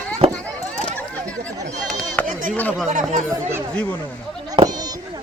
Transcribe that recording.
জীবনও পারে না মহিলা, জীবনও না।